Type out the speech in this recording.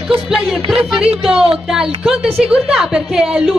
Cosplayer preferito dal Conte Sigurtà, perché è lui.